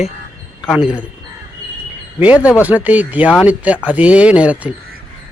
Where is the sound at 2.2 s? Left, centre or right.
Centre.